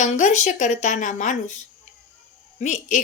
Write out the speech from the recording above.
संघर्ष करताना माणूस मी.